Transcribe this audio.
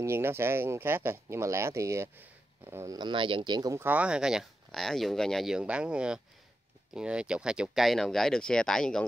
Nhiên nó sẽ khác rồi, nhưng mà lẻ thì năm nay vận chuyển cũng khó ha cả nhà. Lẻ dù nhà vườn bán chục hai chục cây nào gửi được xe tải gọn.